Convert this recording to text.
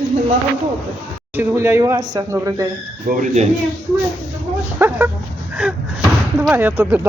Нема роботи. Гуляю Ася, добрий день. Добрий день. Ні, в смислі, гроші треба. Давай я тобі дам.